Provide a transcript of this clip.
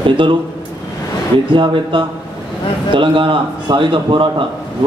పెద్దలు, విద్యావేత్త, తెలంగాణ సాయుధ పోరాట.